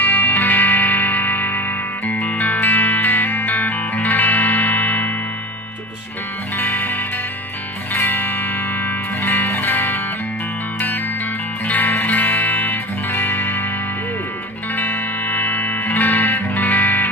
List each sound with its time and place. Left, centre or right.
0.0 s music: left
6.6 s music: left
7.9 s music: left
11.6 s music: left
14.8 s music: left